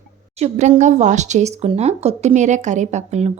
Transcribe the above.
శుభ్రంగా వాష్ చేసుకున్న కొత్తిమీర, కరివేపాకులను.